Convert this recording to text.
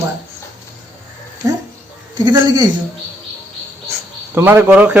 হ্যাঁ? তুই কিতা লাগি আইছো? তোমার ঘরো।